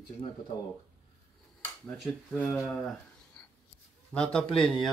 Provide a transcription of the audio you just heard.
Натяжной потолок. Значит, на отопление я